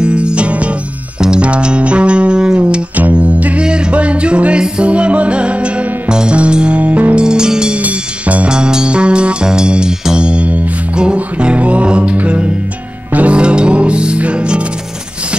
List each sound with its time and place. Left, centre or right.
0.0 s music: right
3.0 s music: right
7.2 s music: centre
7.8 s music: right
8.5 s music: centre; by 13.4 s right
13.4 s music: right